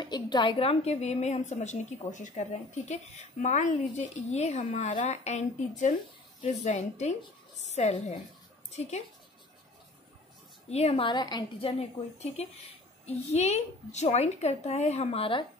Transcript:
एक डायग्राम के वे में हम समझने की कोशिश कर रहे हैं, ठीक है। मान लीजिए ये हमारा antigen presenting cell है, ठीक है, ये हमारा एंटीजन है कोई, ठीक है। ये जॉइंट करता है हमारा।